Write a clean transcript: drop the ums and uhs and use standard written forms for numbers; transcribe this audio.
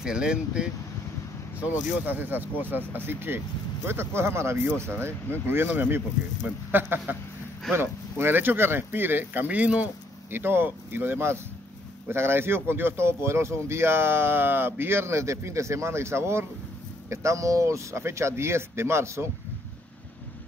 Excelente. Solo Dios hace esas cosas. Así que todas estas cosas maravillosas, ¿eh? No incluyéndome a mí, porque, bueno. Bueno, con el hecho que respire, camino y todo, y lo demás. Pues agradecido con Dios Todopoderoso, un día viernes de fin de semana y sabor. Estamos a fecha 10 de marzo.